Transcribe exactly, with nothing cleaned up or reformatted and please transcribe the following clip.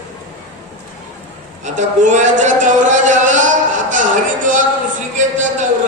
आता गोव्याचा दौरा झाला, आता हरिद्वार ऋषिकेशचा दौरा.